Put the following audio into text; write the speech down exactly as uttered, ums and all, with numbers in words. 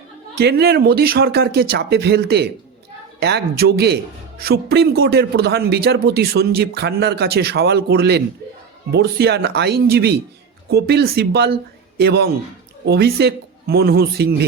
কেন্দ্রের মোদী সরকারকে চাপে ফেলতে একযোগে সুপ্রিম কোর্টের প্রধান বিচারপতি সঞ্জীব খান্নার কাছে সওয়াল করলেন বর্ষিয়ান আইনজীবী কপিল সিব্বল এবং অভিষেক মনু সিংভি।